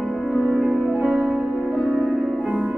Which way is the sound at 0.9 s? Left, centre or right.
Centre.